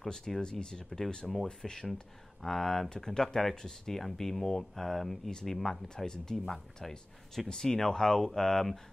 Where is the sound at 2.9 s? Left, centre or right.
Centre.